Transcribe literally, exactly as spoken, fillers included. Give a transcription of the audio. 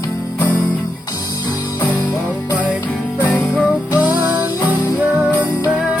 มองไปที่แสงของฟ้างดงามแม้